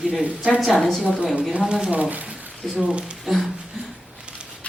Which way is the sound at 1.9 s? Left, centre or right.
Right.